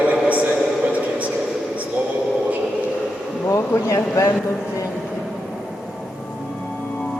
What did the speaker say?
Пісень батьківських. Слово Боже. Bogu niech będą dzięki.